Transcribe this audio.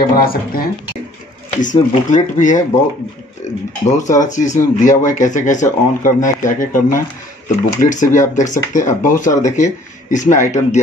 बना सकते हैं। इसमें बुकलेट भी है, बहुत बहुत सारा चीज़ इसमें दिया हुआ है, कैसे कैसे ऑन करना है, क्या क्या करना है, तो बुकलेट से भी आप देख सकते हैं। अब बहुत सारा देखिए इसमें आइटम दिया।